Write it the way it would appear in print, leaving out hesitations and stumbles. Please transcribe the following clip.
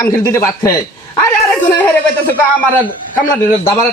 আমি খালি দুইটা ভাত খাই। আরে আরেকজনে হেরে কইতেছে আমার কামলা দাবার।